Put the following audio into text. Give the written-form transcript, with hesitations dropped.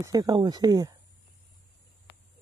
वैसे का वैसे ही है।